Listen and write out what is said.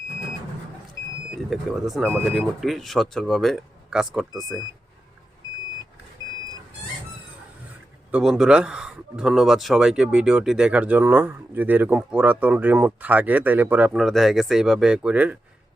এই যে দেখতে পাচ্ছেন, আমাদের রিমোটটি সচ্ছলভাবে কাজ করতেছে। তো বন্ধুরা, ধন্যবাদ সবাইকে ভিডিওটি দেখার জন্য। যদি এরকম পুরাতন রিমোট থাকে তাহলে পরে আপনারা দেখা গেছে এইভাবে করে।